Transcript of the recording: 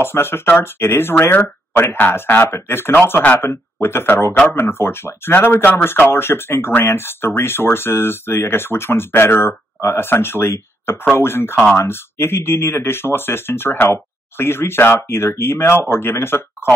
Semester starts. It is rare, but it has happened. This can also happen with the federal government, unfortunately. So now that we've gone over scholarships and grants, the resources, the, I guess, which one's better, essentially, the pros and cons. If you do need additional assistance or help, please reach out, either email or giving us a call.